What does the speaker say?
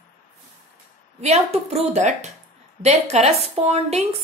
We have to prove that their corresponding